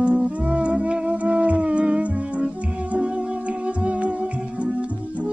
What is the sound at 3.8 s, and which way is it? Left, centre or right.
Music, right.